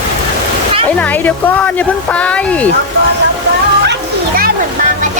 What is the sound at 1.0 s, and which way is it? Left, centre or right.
Speech, centre.